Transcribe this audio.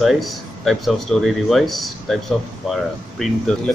Size, types of storage device, types of printers.